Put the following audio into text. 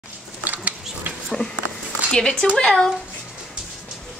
Give it to Will.